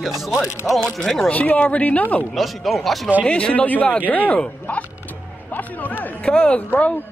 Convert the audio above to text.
A slut. I don't want you hanging around. She already know. No, she don't. How she know? And she know you got a girl. How she know that? Cuz, bro.